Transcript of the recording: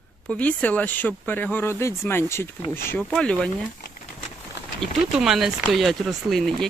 Повісила, щоб перегородити, зменшити площу опалювання. І тут у мене стоять рослини,